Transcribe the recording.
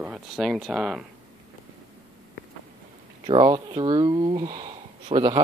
At the same time. Draw through for the